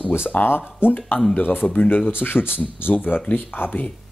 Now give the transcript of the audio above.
USA und anderer Verbündeter zu schützen, so wörtlich Abe.